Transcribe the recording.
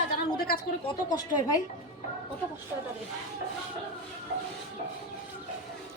যারা রোদে কাজ করে কত কষ্ট হয় ভাই, কত কষ্ট হয় তাদের।